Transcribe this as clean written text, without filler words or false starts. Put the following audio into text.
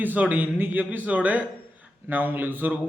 இன்னைக்கு எபிசோடு நான் உங்களுக்கு.